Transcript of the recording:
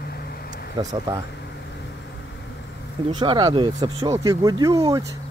Красота. Душа радуется, пчелки гудют.